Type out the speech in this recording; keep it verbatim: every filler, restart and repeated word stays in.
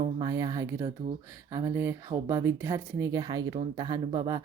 ಮಾಯ ಆಗಿರೋದು, ಆಮೇಲೆ ಒಬ್ಬ ವಿದ್ಯಾರ್ಥಿನಿಗೆ ಆಗಿರುವಂತಹ ಅನುಭವ.